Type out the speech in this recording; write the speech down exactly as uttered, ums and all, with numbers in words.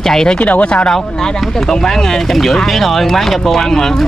Chày thôi chứ đâu có sao đâu. Con bán trăm rưỡi ký thôi, con bán cho cô ăn mà.